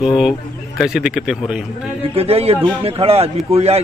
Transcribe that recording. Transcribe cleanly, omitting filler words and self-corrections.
तो कैसी दिक्कतें हो रही हैं? दिक्कत है, ये धूप में खड़ा आदमी कोई आएगा।